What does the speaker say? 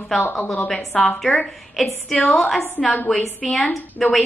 Felt a little bit softer. It's still a snug waistband. The